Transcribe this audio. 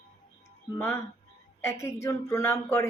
মা, এক একজন প্রণাম করে।